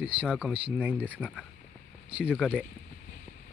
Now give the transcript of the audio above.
しまうかもしれないんですが、静かで。